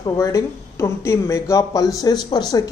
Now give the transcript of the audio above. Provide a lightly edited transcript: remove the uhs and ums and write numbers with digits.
Providing 20 megapulses per second.